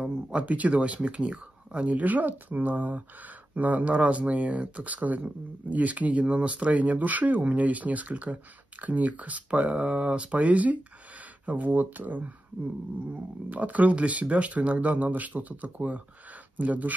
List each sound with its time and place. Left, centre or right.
0.0 s speech: right